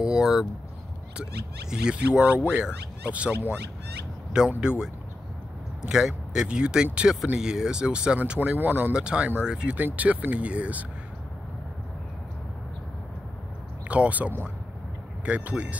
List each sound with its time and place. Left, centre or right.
0.0 s a sound: centre
1.7 s speech: centre
4.6 s speech: centre
8.5 s speech: right
8.9 s speech: centre
9.8 s speech: right
13.8 s speech: right